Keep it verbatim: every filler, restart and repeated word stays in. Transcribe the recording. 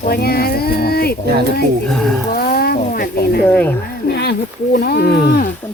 พ่อย่าเอ้ยปู่เอ้ยสิถือว่างวดนี้นะให้มา ย่าคือปูเนาะ